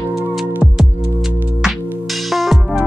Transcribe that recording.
(no speech)